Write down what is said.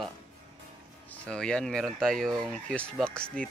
So yan, meron tayong fuse box dito.